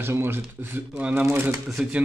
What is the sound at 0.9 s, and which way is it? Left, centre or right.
Speech, right.